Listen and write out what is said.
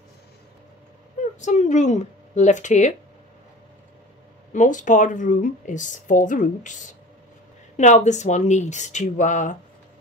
Some room left here. Most part of the room is for the roots. Now this one needs to